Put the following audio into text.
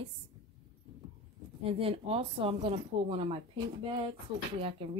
And then also I'm going to pull one of my pink bags. Hopefully I can